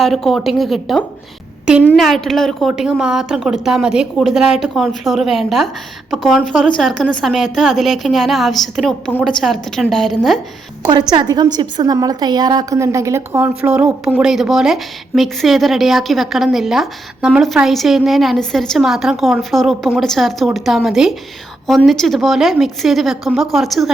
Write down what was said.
ഒരു കോട്ടിങ് കിട്ടും. തിന്നായിട്ടുള്ള ഒരു കോട്ടിങ് മാത്രം കൊടുത്താൽ മതി, കൂടുതലായിട്ട് കോൺഫ്ലോർ വേണ്ട. അപ്പോൾ കോൺഫ്ലോർ ചേർക്കുന്ന സമയത്ത് അതിലേക്ക് ഞാൻ ആവശ്യത്തിന് ഉപ്പും കൂടെ ചേർത്തിട്ടുണ്ടായിരുന്നു. കുറച്ചധികം ചിപ്സ് നമ്മൾ തയ്യാറാക്കുന്നുണ്ടെങ്കിൽ കോൺഫ്ലോറും ഉപ്പും കൂടെ ഇതുപോലെ മിക്സ് ചെയ്ത് റെഡിയാക്കി വെക്കണമെന്നില്ല. നമ്മൾ ഫ്രൈ ചെയ്യുന്നതിനനുസരിച്ച് മാത്രം കോൺഫ്ലോറും ഉപ്പും കൂടെ ചേർത്ത് കൊടുത്താൽ മതി. ഒന്നിച്ച് ഇതുപോലെ മിക്സ് ചെയ്ത് വെക്കുമ്പോൾ കുറച്ച്